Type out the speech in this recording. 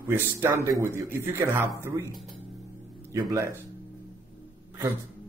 We're standing with you. If you can have three, you're blessed. Because